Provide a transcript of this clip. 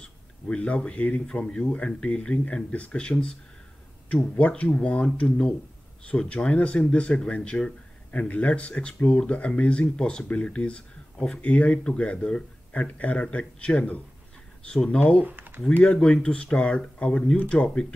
We love hearing from you and tailoring and discussions to what you want to know. So join us in this adventure and let's explore the amazing possibilities of AI together at Aratech channel. So now we are going to start our new topic.